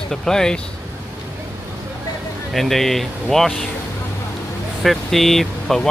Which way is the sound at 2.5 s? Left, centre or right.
Centre.